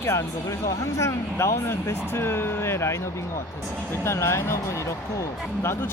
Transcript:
안 둬. 그래서 항상 나오는 베스트의 라인업인 것 같아요. 일단 라인업은 이렇고 나도.